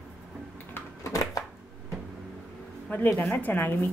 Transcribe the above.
ಮೊದಲು ಇದನ್ನು ಚೆನ್ನಾಗಿ ಮಿಕ್ಸ್.